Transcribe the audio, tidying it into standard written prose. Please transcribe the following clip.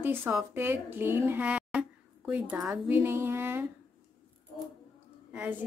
ही soft है, clean है, कोई दाग भी नहीं है। एज।